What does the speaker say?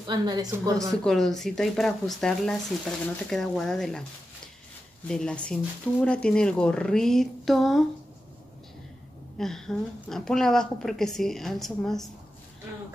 Ándale, su cordón. Su cordoncito ahí para ajustarla así, para que no te quede aguada de la cintura. Tiene el gorrito. Ajá. Ah, ponla abajo porque si alzo más. Ah.